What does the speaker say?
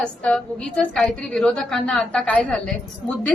असतं. उगीच काहीतरी विरोधकांना आता काय झालंय, मुद्दे.